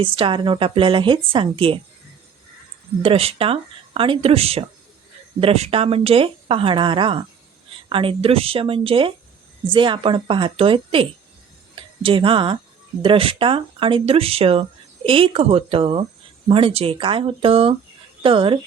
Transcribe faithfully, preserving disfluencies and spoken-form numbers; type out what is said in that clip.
Star note आपल्याला हेच सांगतीये, द्रष्टा आणि दृश्य. द्रष्टा म्हणजे पाहणारा आणि दृश्य म्हणजे जे आपण पाहतोय ते. जेव्हा द्रष्टा आणि दृश्य एक होतं म्हणजे काय होतं, तर.